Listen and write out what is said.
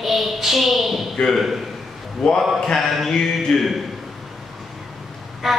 A tree. Good. What can you do?